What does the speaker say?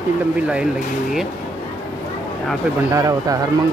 इतनी लंबी लाइन लगी हुई है। यहाँ पे भंडारा होता है हर।